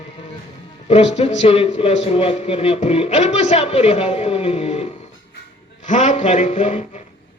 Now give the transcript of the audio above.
प्रस्तुत सेवेला सुरुवात करण्यापूर्वी अल्पसा परिहार, तो म्हणजे हा कार्यक्रम.